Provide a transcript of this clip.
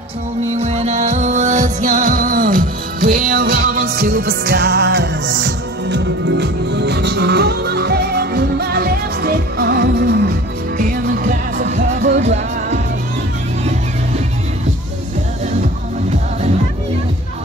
Told me when I was young, we're all superstars. She rolled her hair, put my lipstick on, in the glass of her boudoir.